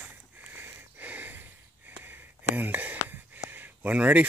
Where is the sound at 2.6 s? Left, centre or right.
Right.